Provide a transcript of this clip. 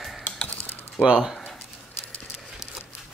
Well,